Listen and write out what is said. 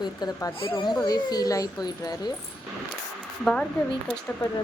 போயிருக்கதை பார்த்து ரொம்பவே ஃபீல் ஆகி போயிடுறாரு. பார்கவி கஷ்டப்படுற.